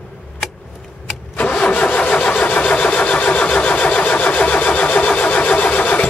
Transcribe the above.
(no speech)